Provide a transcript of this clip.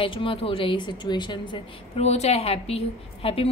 मत हो जाइए सिचुएशन से, फिर वो चाहे हैप्पी हैप्पी।